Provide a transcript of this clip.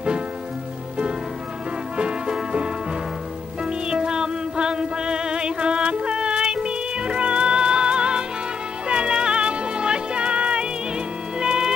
มีคำพังเพยหากเคยมีรัก สลากหัวใจ แล้